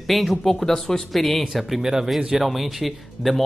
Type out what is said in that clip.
Depende um pouco da sua experiência. A primeira vez geralmente demora.